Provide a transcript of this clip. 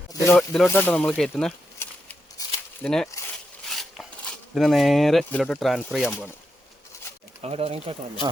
ഇതിലോട്ടാട്ടോ നമ്മൾ കയറ്റുന്നത്. ഇതിനെ നേരെ ഇതിലോട്ട് ട്രാൻസ്ഫർ ചെയ്യാൻ പോവാണ്.